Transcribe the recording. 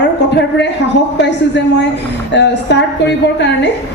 কথাৰ পৰাই সাহস পাইছোঁ যে মই ষ্টাৰ্ট কৰিবৰ কাৰণে।